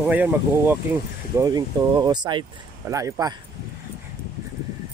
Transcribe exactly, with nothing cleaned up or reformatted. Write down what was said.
Ngayon mag-walking, going to site. Malayo pa.